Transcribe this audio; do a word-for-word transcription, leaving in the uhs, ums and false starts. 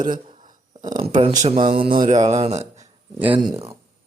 Pension വാങ്ങുന്ന ഒരാളാണ് ഞാൻ.